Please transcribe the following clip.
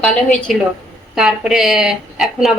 সকালে হয়েছিল, তারপরে এখন।